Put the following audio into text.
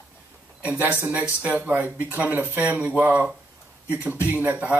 And that's the next step, like becoming a family while you're competing at the high.